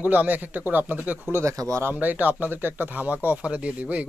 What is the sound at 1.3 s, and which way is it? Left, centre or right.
Speech, right.